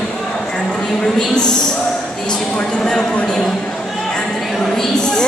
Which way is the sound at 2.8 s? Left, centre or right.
Centre.